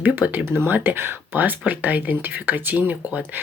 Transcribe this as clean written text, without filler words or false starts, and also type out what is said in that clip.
Тобі потрібно мати паспорт та ідентифікаційний код.